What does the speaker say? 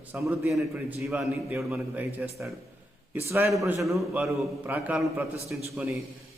సమృద్ధి అనేటువంటి జీవాన్ని దేవుడు మనకు దయచేస్తాడు. ఇశ్రాయేలు ప్రజలు వారు ప్రాకారాలను ప్రతిష్ఠించుకొని